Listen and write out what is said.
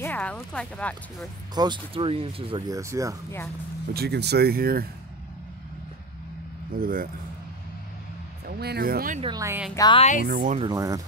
Yeah, it looked like about 2 or 3. Close to 3 inches, I guess, yeah. Yeah. But you can see here, look at that. It's a winter wonderland, guys. Winter wonderland.